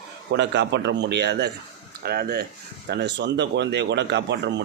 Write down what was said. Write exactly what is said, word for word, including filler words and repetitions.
கூட காப்பாற்ற முடியாத, அதாவது தனது சொந்த குழந்தைய கூட காப்பாற்ற முடியாத.